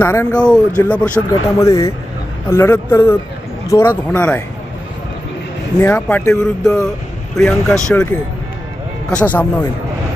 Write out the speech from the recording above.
नारायणगाव जिल्हा परिषद गटामध्ये लढत तर जोरात होणार आहे. नेहा पाटे विरुद्ध प्रियांका शेळके, कसा सामना होईल?